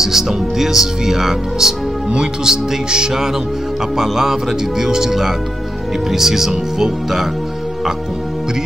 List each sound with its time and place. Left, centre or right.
0.0 s speech: centre